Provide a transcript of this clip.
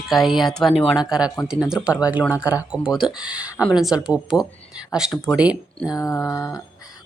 ಕಾಯಿ ಅಥವಾ ನೀವು ಒಣ ಖಾರ ಹಾಕ್ಕೊಂತೀನಿ ಅಂದರೂ ಪರವಾಗಿಲ್ಲ, ಒಣ ಖಾರ ಹಾಕ್ಕೊಬೋದು. ಆಮೇಲೆ ಒಂದು ಸ್ವಲ್ಪ ಉಪ್ಪು, ಅರ್ಶಿನ ಪುಡಿ.